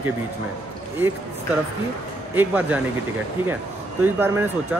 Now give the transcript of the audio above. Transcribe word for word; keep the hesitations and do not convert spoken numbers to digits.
के बीच में, एक तरफ की एक बार जाने की टिकट, ठीक है। तो इस बार मैंने सोचा।